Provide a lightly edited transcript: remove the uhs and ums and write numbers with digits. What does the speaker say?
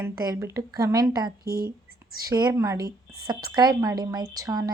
ಅಂತ ಹೇಳ್ಬಿಟ್ಟು ಕಮೆಂಟ್ ಹಾಕಿ, ಶೇರ್ ಮಾಡಿ, ಸಬ್ಸ್ಕ್ರೈಬ್ ಮಾಡಿ my channel.